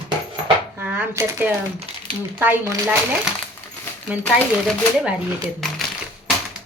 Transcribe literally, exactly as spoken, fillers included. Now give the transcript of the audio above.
हा, आमच्यात त्या अं, ताई म्हणू लागल्या, म्हणजे ताई हे डबे लय भारी येतात म्हणून.